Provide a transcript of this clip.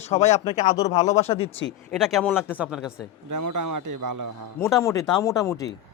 সবাই আপনাকে আদর ভালোবাসা দিচ্ছি, এটা কেমন লাগতেছে আপনার কাছে? এটা মোটামুটি ভালো। হ্যাঁ, মোটামুটি, তাও মোটামুটি।